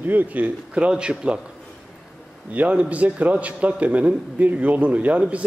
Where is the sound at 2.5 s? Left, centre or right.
Right.